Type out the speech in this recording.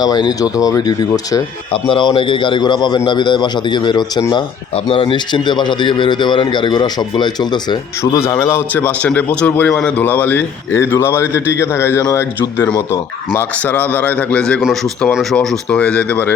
সেনাবাহিনী যৌথভাবে ডিউটি করছে। আপনারা অনেকেই গাড়ি ঘোড়া পাবেন না বিধায় বাসা থেকে বের হচ্ছেন না। আপনারা নিশ্চিন্তে বাসা থেকে বের হতে পারেন, গাড়ি ঘোড়া সবগুলাই চলতেছে। শুধু ঝামেলা হচ্ছে বাস স্ট্যান্ডে প্রচুর পরিমাণে ধুলাবালি। এই ধুলাবালিতে টিকে থাকাই যেন এক যুদ্ধের মতো। মাস্ক ছাড়া দাঁড়ায় থাকলে যে কোনো সুস্থ মানুষও অসুস্থ হয়ে যেতে পারে।